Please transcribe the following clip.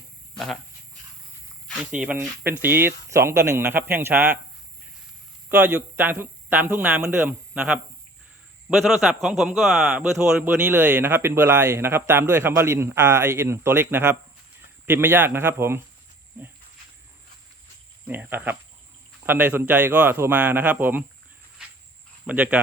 นะฮะ นี่สีมันเป็นสี2ต่อ1นะครับแห้งช้า ก็อยู่ตามทุ่งนาเหมือนเดิมนะครับ เบอร์โทรศัพท์ของผมก็เบอร์โทรเบอร์นี้เลยนะครับ เป็นเบอร์ไลน์นะครับ ตามด้วยคำว่าลิน RIN ตัวเล็กนะครับ พิมพ์ไม่ยากนะครับ ผม เนี่ยนะครับ ท่านใดสนใจก็โทรมานะครับ ผม บรรยากาศ